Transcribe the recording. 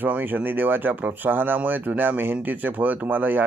स्वामी शनिदेवाच्या प्रोत्साहनामुळे जुन्या मेहनतीचे फळ तुम्हाला या.